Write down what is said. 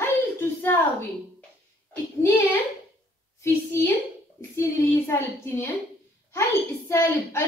هل تساوي 2 في س، السين اللي هي سالب 2؟ هل السالب